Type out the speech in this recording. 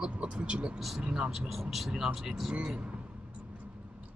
Wat vind je lekker? Surinaams, ik ben goed Surinaams eten zo meteen.